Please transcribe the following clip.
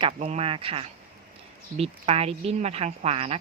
กลับลงมาค่ะ บิดปลายริบบิ้นมาทางขวานะ